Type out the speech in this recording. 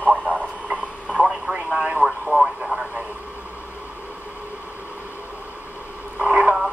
23.9, we're slowing to 180.